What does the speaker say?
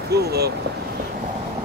Cool though.